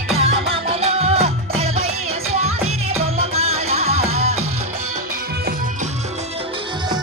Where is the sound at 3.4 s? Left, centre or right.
Centre.